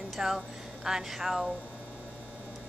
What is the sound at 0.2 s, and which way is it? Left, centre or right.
Music, centre.